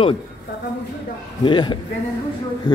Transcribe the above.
موجود. البطاطا موجودة. البنان موجود.